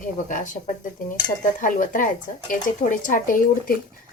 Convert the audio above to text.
हे बघा, अशा पद्धतीने सतत हलवत राहायचं. याचे थोडे छाटेही उडतील.